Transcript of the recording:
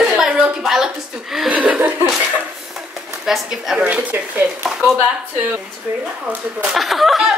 This is my real gift. I like this too. Best gift ever. It's your kid. Go back to integrated algebra.